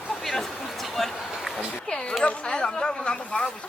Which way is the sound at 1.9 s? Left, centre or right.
Centre.